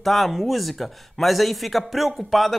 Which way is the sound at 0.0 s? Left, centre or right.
Centre.